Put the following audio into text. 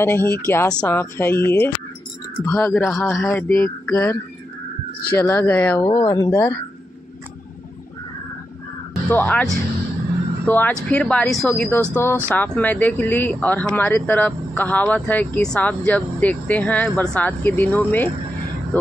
नहीं क्या सांप है ये, भाग रहा है, देखकर चला गया वो अंदर। तो आज फिर बारिश होगी दोस्तों, सांप मैं देख ली। और हमारे तरफ कहावत है कि सांप जब देखते हैं बरसात के दिनों में तो।